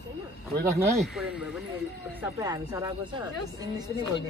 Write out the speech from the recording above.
कोही राख्नु है। कोरियन भए पनि सबै हामी सराएको छ, इङ्ग्लिस पनि बोल्दैन।